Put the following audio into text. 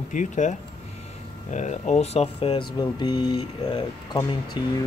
Computer, all softwares will be coming to you.